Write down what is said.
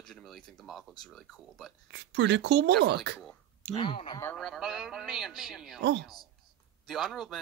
Legitimately think the MOC looks really cool, but it's pretty cool MOC. Cool. Honorable mention. Oh. The honorable